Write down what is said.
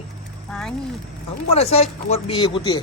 หมาฮี เอามึงบ่ได้ใส่ขวดบีกูติ